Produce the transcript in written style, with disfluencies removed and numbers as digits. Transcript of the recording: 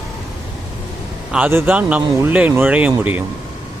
அதுதான் நம் உள்ளே நுழைய முடியும்.